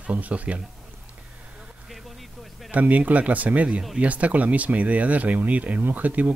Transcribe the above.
Social. También con la clase media, y hasta con la misma idea de reunir en un objetivo.